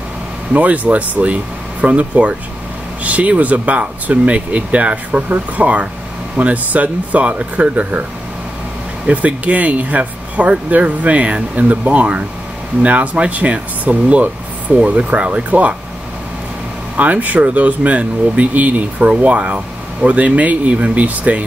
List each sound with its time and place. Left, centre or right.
0.5 s speech: right
9.0 s speech: right
16.9 s speech: right